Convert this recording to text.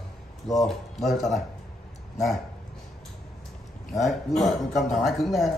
Rồi, đây chặt này. Này. Đấy, như vậy mình cầm thoải mái cứng ra.